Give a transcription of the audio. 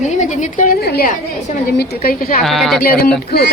मी म्हणजे नितळ सांगल्या असं म्हणजे मीठ काही कशा आकार टाकल्या मुठखं.